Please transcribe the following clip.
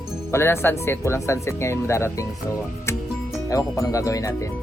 Wala nang sunset, walang sunset ngayon darating. So, ewan ko kung anong gagawin natin.